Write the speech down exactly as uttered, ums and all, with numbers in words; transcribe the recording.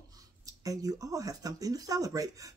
And you all have something to celebrate.